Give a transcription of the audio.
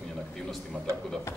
Aktivnostima, tako da.